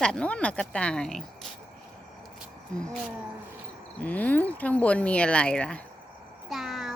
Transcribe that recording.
สัตว์นู้นน่ะกระต่าย ข้างบนมีอะไรล่ะ ดาว